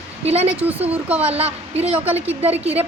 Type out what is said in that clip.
ఇలానే చూస్తూ ఊరుకోవాలా? ఈరోజు ఒకరికి ఇద్దరికి, రేపు.